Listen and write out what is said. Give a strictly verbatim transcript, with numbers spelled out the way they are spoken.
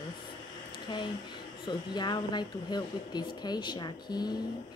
Okay, so if y'all would like to help with this case, y'all can.